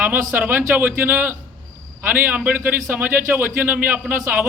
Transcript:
आम्हा सर्वांच्या वतीनं आणि आंबेडकरी समाजाच्या वतीनं मी आपणास आव्हान.